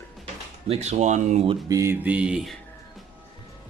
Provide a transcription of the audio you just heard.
Next one would be the